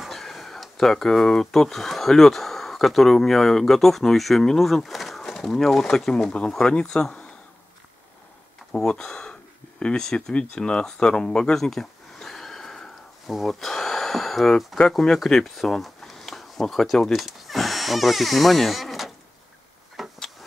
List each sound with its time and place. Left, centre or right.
0.0 s speech: centre
8.7 s speech: centre
20.0 s a sound: centre